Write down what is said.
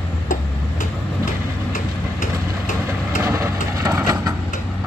(no speech)